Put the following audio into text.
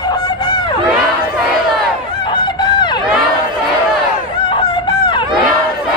Breonna Taylor! Breonna Taylor!